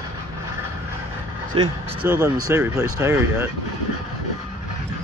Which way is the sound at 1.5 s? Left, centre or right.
Centre.